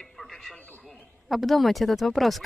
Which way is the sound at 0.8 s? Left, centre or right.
Centre.